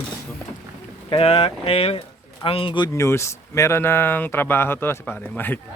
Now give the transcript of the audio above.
Kaya, eh, ang good news, meron ng trabaho to si Pare Mike.